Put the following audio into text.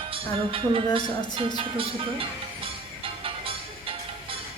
আরও ফুল গাছ আছে ছোট ছোট।